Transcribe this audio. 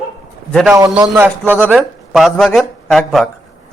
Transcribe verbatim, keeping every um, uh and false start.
যেটা অন্য অন্য অ্যাস্ট্রোলজারের পাঁচ ভাগের এক ভাগ।